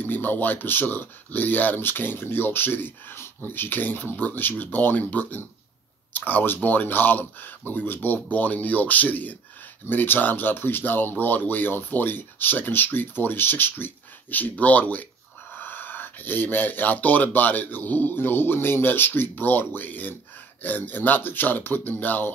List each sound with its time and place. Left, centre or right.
0.0 s speech: left